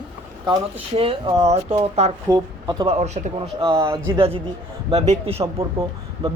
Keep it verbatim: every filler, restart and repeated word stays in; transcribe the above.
কারণ হচ্ছে সে হয়তো তার ক্ষোভ অথবা ওর সাথে কোনো জিদাজিদি বা ব্যক্তি সম্পর্ক বা।